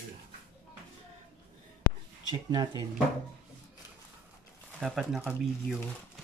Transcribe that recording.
Check natin. Dapat naka-video.